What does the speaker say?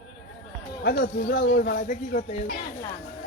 আচ্ছা, তোমরা ওই পাড়াতে কি করতে?